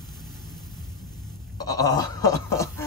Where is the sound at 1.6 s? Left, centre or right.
Centre.